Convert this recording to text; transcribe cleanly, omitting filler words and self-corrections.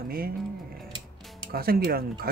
다음에 가성비랑.